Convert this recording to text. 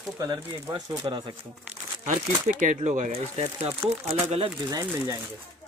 आपको कलर भी एक बार शो करा सकता हूँ। हर पीस पे कैटलॉग आएगा। इस टाइप से आपको अलग अलग डिज़ाइन मिल जाएंगे।